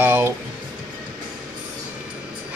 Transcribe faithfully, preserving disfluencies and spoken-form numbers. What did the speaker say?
Out.